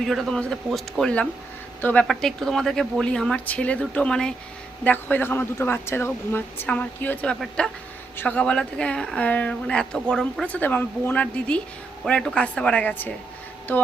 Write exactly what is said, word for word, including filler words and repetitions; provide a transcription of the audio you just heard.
ভিডিওটা তোমার সাথে পোস্ট করলাম। তো ব্যাপারটা একটু তোমাদেরকে বলি, আমার ছেলে দুটো মানে দেখো, এই দেখো আমার দুটো বাচ্চা দেখো ঘুমাচ্ছে। আমার কী হয়েছে ব্যাপারটা, সকালবেলা থেকে আর মানে এত গরম পড়েছে তো আমার বোন আর দিদি ওরা একটু কাঁচরাপাড়া গেছে। তো।